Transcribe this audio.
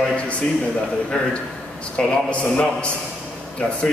This evening that I heard Columbus announce that 3